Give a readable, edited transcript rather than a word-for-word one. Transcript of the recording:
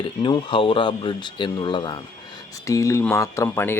New Howrah bridge എന്നുള്ളതാണ്. സ്റ്റീലിൽ മാത്രം പണി.